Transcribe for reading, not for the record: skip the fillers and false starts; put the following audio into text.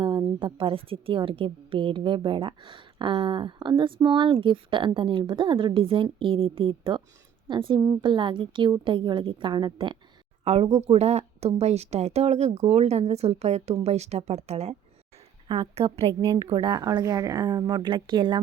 ಅಂಥ ಪರಿಸ್ಥಿತಿ ಅವ್ರಿಗೆ ಬೇಡವೇ ಬೇಡ. ಒಂದು ಸ್ಮಾಲ್ ಗಿಫ್ಟ್ ಅಂತಲೇ ಹೇಳ್ಬೋದು. ಅದ್ರ ಡಿಸೈನ್ ಈ ರೀತಿ ಇತ್ತು. ಸಿಂಪಲ್ಲಾಗಿ ಕ್ಯೂಟಾಗಿ ಅವಳಿಗೆ ಕಾಣುತ್ತೆ. ಅವಳಿಗೂ ಕೂಡ ತುಂಬ ಇಷ್ಟ ಆಯಿತು. ಅವಳಿಗೆ ಗೋಲ್ಡ್ ಅಂದರೆ ಸ್ವಲ್ಪ ತುಂಬ ಇಷ್ಟಪಡ್ತಾಳೆ. ಅಕ್ಕ ಪ್ರೆಗ್ನೆಂಟ್ ಕೂಡ, ಅವಳಿಗೆ ಮೊಡ್ಲಕ್ಕಿ ಎಲ್ಲ.